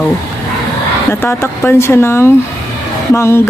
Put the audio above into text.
Natatakpan siya ng mangga.